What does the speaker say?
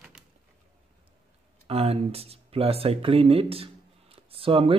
And plus I clean it. So I'm going